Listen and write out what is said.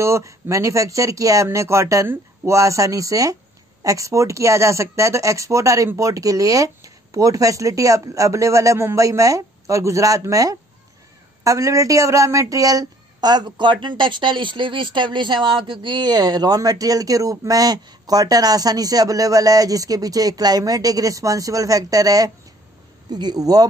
जो मैन्युफैक्चर किया है हमने कॉटन, वो आसानी से एक्सपोर्ट किया जा सकता है। तो एक्सपोर्ट और इम्पोर्ट के लिए port facility available है मुंबई में और गुजरात में। Availability of raw material, अब कॉटन टेक्सटाइल इसलिए भी स्टेब्लिश है वहाँ क्योंकि रॉ मटेरियल के रूप में कॉटन आसानी से अवेलेबल है, जिसके पीछे क्लाइमेट एक रिस्पॉन्सिबल फैक्टर है, क्योंकि वार्म।